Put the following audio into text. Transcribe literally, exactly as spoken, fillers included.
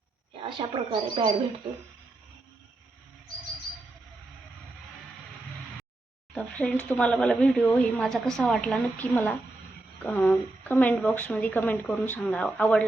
अशा प्रकारे पॅड भेटतो. तर फ्रेंड्स, तुम्हाला मला व्हिडिओ ही माझा कसा वाटला नक्की मला कमेंट बॉक्समध्ये कमेंट करून सांगा. आवडला.